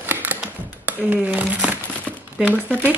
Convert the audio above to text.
Tengo este pic.